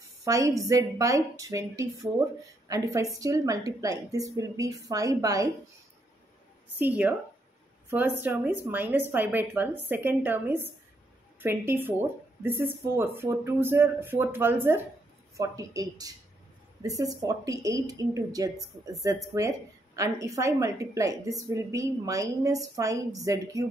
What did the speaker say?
5z by 24, and if I still multiply, this will be 5 by, see here, first term is minus 5 by 12, second term is 24, this is 4, 4 twos are 4 12s are 48. This is 48 into z square, and if I multiply, this will be minus 5z cube.